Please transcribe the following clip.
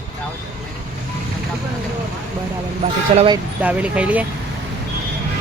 બરાબર. બાકી ચલો ભાઈ, દાબેલી ખાઈ લઈએ.